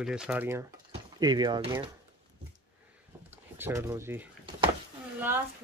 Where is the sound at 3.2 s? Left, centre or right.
Centre.